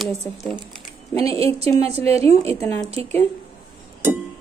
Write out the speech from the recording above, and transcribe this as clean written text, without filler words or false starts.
ले सकते हो। मैंने 1 चम्मच ले रही हूँ इतना, ठीक है।